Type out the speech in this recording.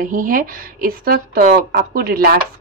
नहीं है। इस वक्त आपको रिलैक्स।